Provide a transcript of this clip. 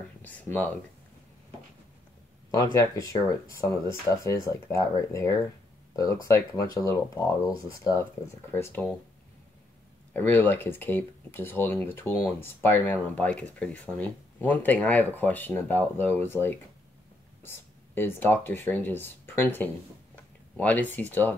Smug. Not exactly sure what some of this stuff is, like that right there. But it looks like a bunch of little bottles of stuff. There's a crystal. I really like his cape. Just holding the tool and Spider-Man on a bike is pretty funny. One thing I have a question about, though, is Doctor Strange's printing. Why does he still have